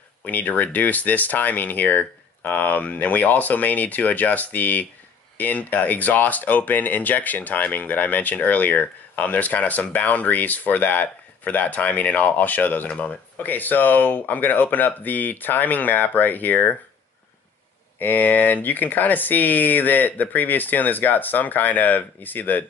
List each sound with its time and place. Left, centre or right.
0.2 s speech: left
17.9 s speech: left